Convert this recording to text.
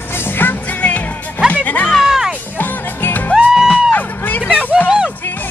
Happy Pride! Woo! Come here, woo!